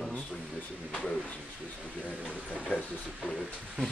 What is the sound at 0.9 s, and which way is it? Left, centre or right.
Speech, left.